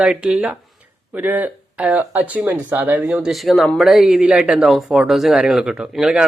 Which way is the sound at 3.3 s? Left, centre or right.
Centre.